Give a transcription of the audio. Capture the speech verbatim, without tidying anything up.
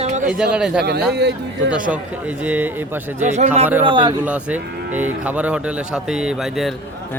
এই জায়গাটাই থাকেন না? তো দর্শক, এই যে এই পাশে যে খাবারের হোটেলগুলো আছে, এই খাবারের হোটেলের সাথেই এই ভাইদের।